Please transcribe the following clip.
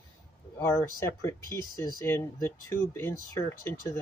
are separate pieces, and the tube inserts into the